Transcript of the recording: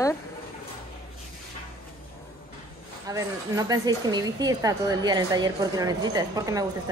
A ver, no penséis que mi bici está todo el día en el taller porque lo necesita, es porque me gusta estar.